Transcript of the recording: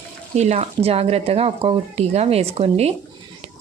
ఇలా జాగ్రత్తగా ఒక్కొక్కటిగా వేసుకోండి.